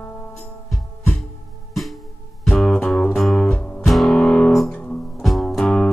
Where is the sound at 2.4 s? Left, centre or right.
Centre.